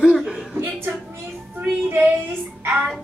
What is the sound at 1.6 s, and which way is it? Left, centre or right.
Child singing, right.